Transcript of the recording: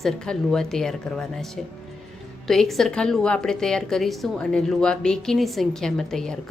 સરખા લુવા તૈયાર કરવાના છે. તો એક સરખા લુવા આપણે તૈયાર કરીશું અને લુવા બેકીની સંખ્યામાં તૈયાર.